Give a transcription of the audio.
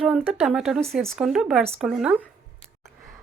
ಅಂತ ಟೊಮೆಟೊನು ಸೇರಿಸ್ಕೊಂಡು ಬಾಡಿಸ್ಕೊಳ್ಳೋಣ.